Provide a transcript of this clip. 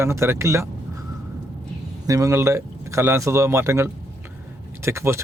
അങ്ങ് തിരക്കില്ല. നിയമങ്ങളുടെ കാലാനുസൃതമായ മാറ്റങ്ങൾ, ചെക്ക് പോസ്റ്റ്.